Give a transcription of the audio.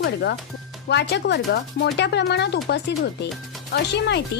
वर्ग, वाचक वर्ग मोठ्या प्रमाणात उपस्थित होते, अशी माहिती.